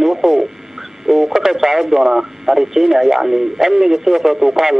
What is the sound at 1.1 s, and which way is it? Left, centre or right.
Speech, centre.